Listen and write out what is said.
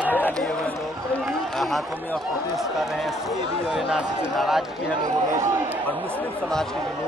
लिए हुए लोग हाथों में और प्रोटेस्ट कर रहे हैं। CAB और NRC से नाराजगी है लोगों में और मुस्लिम समाज के जो लोग।